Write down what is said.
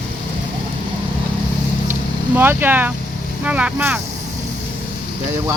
บอสแก น่ารักมาก แกยังวาง